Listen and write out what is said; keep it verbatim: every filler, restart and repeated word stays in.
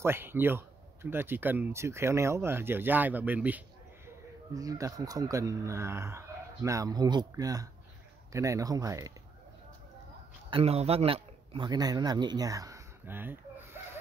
Khỏe nhiều. Chúng ta chỉ cần sự khéo léo và dẻo dai và bền bỉ. Chúng ta không không cần làm hùng hục nha. Cái này nó không phải ăn no vác nặng, mà cái này nó làm nhẹ nhàng. Đấy.